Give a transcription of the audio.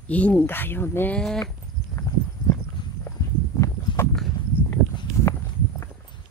いいんだよね。